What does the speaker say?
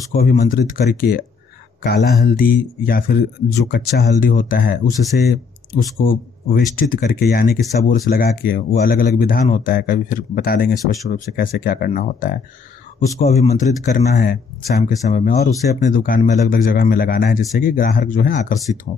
उसको अभिमंत्रित करके काला हल्दी या फिर जो कच्चा हल्दी होता है उससे उसको वेष्टित करके, यानी कि सब ओर से लगा के, वो अलग अलग विधान होता है, कभी फिर बता देंगे स्पष्ट रूप से कैसे क्या करना होता है। उसको अभिमंत्रित करना है शाम के समय में और उसे अपने दुकान में अलग अलग जगह में लगाना है, जिससे कि ग्राहक जो है आकर्षित हो।